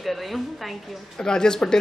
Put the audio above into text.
कर रही हूँ। Thank you. Rajesh Patel.